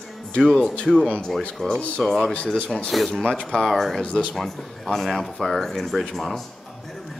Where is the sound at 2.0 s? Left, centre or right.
Centre.